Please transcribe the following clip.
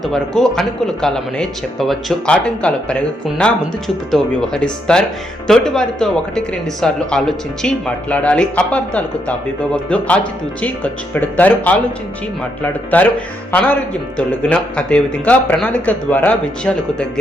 వరకు అనుకూల కాలమనే చెప్పవచ్చు. ఆటంకాలు పెరగకుండా ముందు చూపుతో వ్యవహరిస్తారు. తోటివారితో ఒకటికి రెండు సార్లు ఆలోచించి మాట్లాడాలి. అపార్థాలకు తావివ్వవద్దు. ఆచితూచి ఖర్చు పెడతారు. ఆలోచించి మాట్లాడతారు. అనారోగ్యం తొలగున. అదేవిధంగా ప్రణాళిక ద్వారా విజయాలకు దగ్గర.